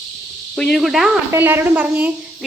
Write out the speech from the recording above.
കുഞ്ഞിനുകുട്ടാ, അപ്പം എല്ലാവരോടും പറഞ്ഞേ.